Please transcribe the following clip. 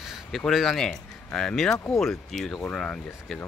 で、これがね、ミラコールっていうところなんですけど。